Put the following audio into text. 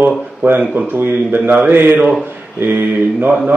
Puedan construir invernaderos, no.